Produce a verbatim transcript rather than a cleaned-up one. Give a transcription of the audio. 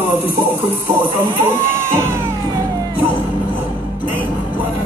Quick spot or something.